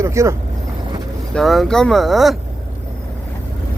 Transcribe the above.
길어. 잠깐만.